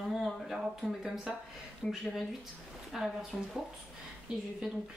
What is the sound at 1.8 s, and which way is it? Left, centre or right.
Speech, centre.